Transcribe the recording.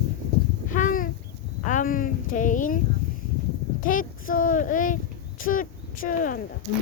항암제인 택솔을 추출한다.